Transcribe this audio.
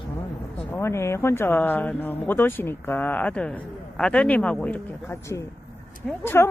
어머니 혼자는 못 오시니까 아드님하고 이렇게 같이 처음.